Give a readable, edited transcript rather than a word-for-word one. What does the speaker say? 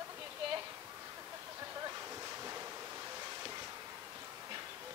休憩。